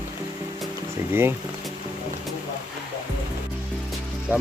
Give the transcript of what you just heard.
Sige.